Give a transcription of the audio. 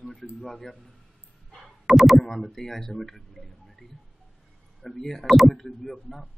Isometric view आ गया अपना, मान लेते हैं ये आइसोमेट्रिक व्यू लिया हमने, ठीक है। अब ये आइसोमेट्रिक व्यू अपना।